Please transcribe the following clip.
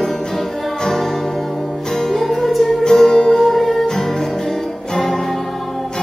ไม่กล่าวแล้วเขาจะรู้ว่ารักหรือเปล่า